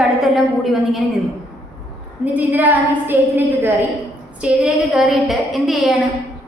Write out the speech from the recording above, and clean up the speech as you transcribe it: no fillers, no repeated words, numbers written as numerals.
അടുത്തെല്ലാം കൂടി വന്നിങ്ങനെ നിന്നു. എന്നിട്ട് ഇന്ദിരാഗാന്ധി സ്റ്റേജിലേക്ക് കയറി. സ്റ്റേജിലേക്ക് കയറിയിട്ട് എന്ത് ചെയ്യാണ്?